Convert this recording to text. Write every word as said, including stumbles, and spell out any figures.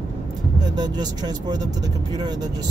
And then just transport them to the computer and then just.